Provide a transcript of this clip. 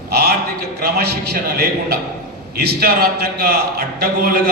ఆర్థిక క్రమశిక్షణ లేకుండా ఇష్టారాజ్యంగా అడ్డగోలుగా.